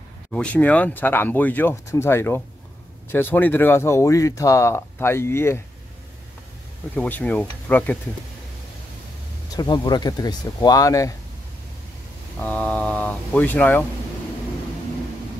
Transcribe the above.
보시면 잘 안 보이죠? 틈 사이로 제 손이 들어가서 5리터 다이 위에 이렇게 보시면 브라켓, 철판 브라켓가 있어요. 그 안에 보이시나요?